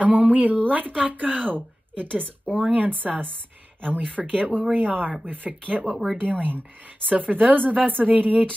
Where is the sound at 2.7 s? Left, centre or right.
Right.